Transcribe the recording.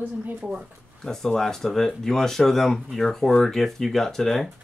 Losing paperwork. That's the last of it. Do you want to show them your horror gift you got today?